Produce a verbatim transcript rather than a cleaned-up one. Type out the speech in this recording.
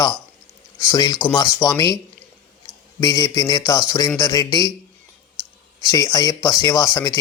సునీల్ కుమార్ స్వామి, BJP నేత సురేందర్ రెడ్డి, శ్రీ అయ్యప్ప సేవా సమితి.